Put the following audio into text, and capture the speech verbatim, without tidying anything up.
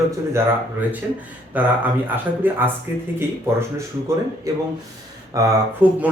অঞ্চলে যারা রয়েছেন, তারা আমি আশা করি আজকে থেকেই পড়াশোনা শুরু করেন এবং খুব।